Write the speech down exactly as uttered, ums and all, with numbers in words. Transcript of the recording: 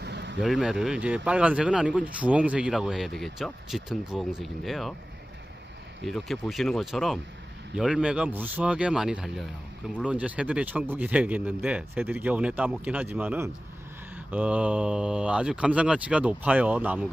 열매를 이제 빨간색은 아니고 주홍색이라고 해야 되겠죠. 짙은 부홍색인데요. 이렇게 보시는 것처럼 열매가 무수하게 많이 달려요. 그럼 물론 이제 새들의 천국이 되겠는데 새들이 겨우내 따먹긴 하지만은 어, 아주 감상 가치가 높아요, 나무가.